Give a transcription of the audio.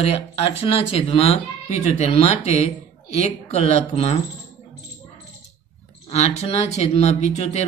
8ના છેદમાં 75. માટે એક કલાકમાં 8ના છેદમાં 75.